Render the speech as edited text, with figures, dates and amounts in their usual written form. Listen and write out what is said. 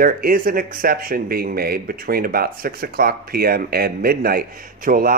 There is an exception being made between about 6 o'clock p.m. and midnight to allow